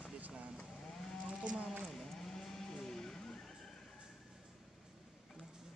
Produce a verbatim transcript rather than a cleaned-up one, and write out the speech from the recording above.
វាឆ្លាតអូទៅមកមកឡើយ។